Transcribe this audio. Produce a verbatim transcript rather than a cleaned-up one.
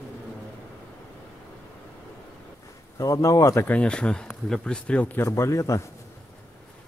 Холодновато, конечно, для пристрелки арбалета.